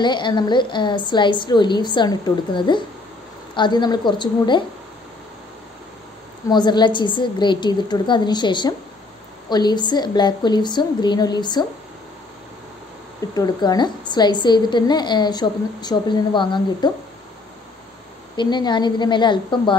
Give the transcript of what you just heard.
നമ്മൾ sliced olives ആണ് ഇട്ട് കൊടുക്കുന്നത്. ആദ്യം നമ്മൾ കുറച്ചും കൂടെ mozzarella cheese great ചെയ്തിട്ട് കൊടുക്കുക. അതിനുശേഷം ഒലീവ്സ്, ബ്ലാക്ക് ഒലീവ്സും ഗ്രീൻ ഒലീവ്സും ഇട്ട് കൊടുക്കുകയാണ്. സ്ലൈസ് ചെയ്തിട്ട് തന്നെ ഷോപ്പിൽ നിന്ന് വാങ്ങാൻ കിട്ടും. പിന്നെ ഞാനിതിന്റെ മേലെ അല്പം